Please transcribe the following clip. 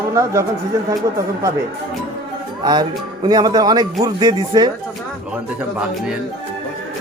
না, যখন সিজন থাকবে তখন পাবে। আর উনি আমাদের অনেক গুড় দিয়ে দিছে। ওখান থেকে সব ভাগ নিয়ে।